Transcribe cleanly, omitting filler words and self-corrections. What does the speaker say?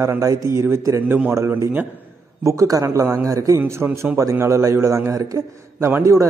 2022 model வண்டிங்க. Book கரண்ட்டில் தாங்க இருக்குது. இன்சூரன்ஸும் பார்த்தீங்கன்னா லைவில் தாங்க இருக்குது. இந்த வண்டியோட